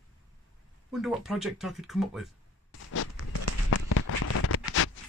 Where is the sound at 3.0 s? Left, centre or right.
Left.